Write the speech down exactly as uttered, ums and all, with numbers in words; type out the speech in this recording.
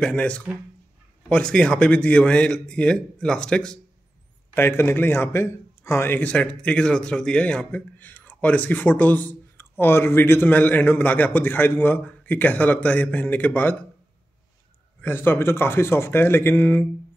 पहनना है इसको। और इसके यहाँ पे भी दिए हुए हैं ये इलास्टिक्स टाइट करने के लिए यहाँ पे, हाँ एक ही साइड एक ही तरफ दिया है यहाँ पे। और इसकी फ़ोटोज़ और वीडियो तो मैं एंड में बना के आपको दिखाई दूंगा कि कैसा लगता है ये पहनने के बाद। वैसे तो अभी तो काफ़ी सॉफ्ट है, लेकिन।